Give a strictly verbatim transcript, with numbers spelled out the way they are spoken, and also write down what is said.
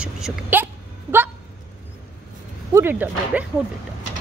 Go. Who did that, baby? Who did that?